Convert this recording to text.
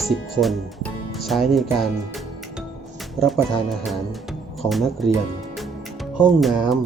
10 คน ใช้ในการ รับประทานอาหารของนักเรียน ห้องน้ำ